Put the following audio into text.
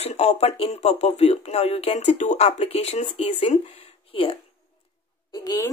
Open in pop-up view. Now you can see two applications is in here. Again.